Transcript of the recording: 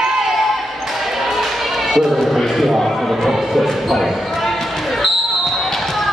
Serving for the Seahawks, number 26, Price.